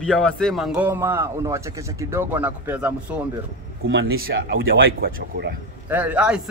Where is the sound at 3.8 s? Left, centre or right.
Right.